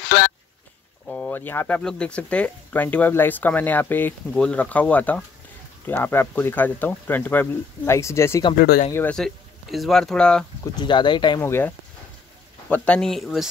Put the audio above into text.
और यहाँ पे आप लोग देख सकते हैं 25 लाइक्स का मैंने यहाँ पे गोल रखा हुआ था, तो यहाँ पे आपको दिखा देता हूँ। 25 लाइक्स जैसे ही कंप्लीट हो जाएंगे। वैसे इस बार थोड़ा कुछ ज़्यादा ही टाइम हो गया है, पता नहीं।